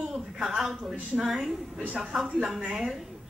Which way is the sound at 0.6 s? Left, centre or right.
Centre.